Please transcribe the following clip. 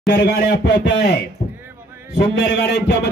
सुंदर गाड्या पळत आहेत. सुंदर गाड्यांच्या.